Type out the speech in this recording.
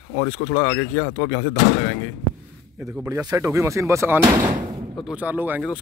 और इसको थोड़ा आगे किया, तो अब यहाँ से धान लगाएंगे। ये देखो बढ़िया सेट हो गई मशीन, बस आने तो दो चार लोग आएंगे तो।